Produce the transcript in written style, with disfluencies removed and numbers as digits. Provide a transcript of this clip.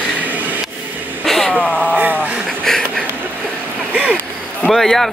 Bă, iar.